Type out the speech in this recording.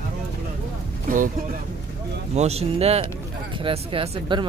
Xo'p. Mashinada kraskasi bir.